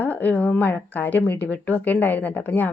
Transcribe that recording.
മഴക്കാരും ഇടിവെട്ടും ഒക്കെ ഉണ്ടായിരുന്നുണ്ട്. അപ്പം ഞാൻ